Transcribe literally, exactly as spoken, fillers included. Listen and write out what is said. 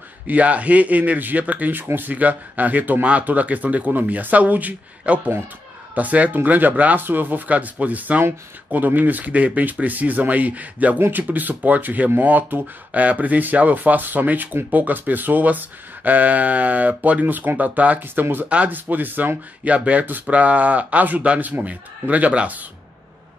e a reenergia para que a gente consiga uh, retomar toda a questão da economia. Saúde é o ponto, tá certo? Um grande abraço, eu vou ficar à disposição. Condomínios que de repente precisam aí de algum tipo de suporte remoto, é, presencial, eu faço somente com poucas pessoas. É, podem nos contatar que estamos à disposição e abertos para ajudar nesse momento. Um grande abraço.